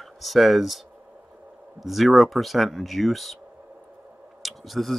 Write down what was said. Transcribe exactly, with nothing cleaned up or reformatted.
Says zero percent juice. So this is